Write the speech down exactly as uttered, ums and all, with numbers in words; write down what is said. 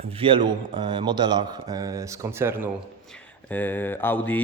W wielu e, modelach e, z koncernu e, Audi.